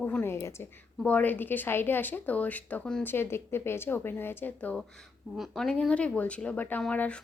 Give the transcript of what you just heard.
Open হয়ে গেছে। বর এদিকে সাইডে আসে, তো তখন সে দেখতে পেয়েছে ওপেন হয়েছে। তো অনেকদিন ধরেই বলছিল, বাট আমার আর।